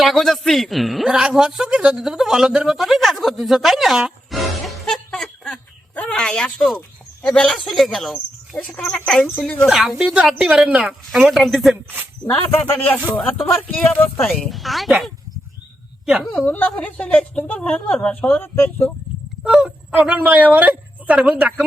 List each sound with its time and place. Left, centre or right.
0.0 s a man's voice: centre
5.1 s a sound: centre
5.9 s a man's voice: centre
8.1 s a woman's voice: centre
9.6 s a man's voice: centre
11.1 s a man's voice: centre
12.3 s speech: left
14.2 s a woman's voice: centre
14.5 s a man's voice: centre
16.5 s a woman's voice: centre
19.4 s a woman's voice: centre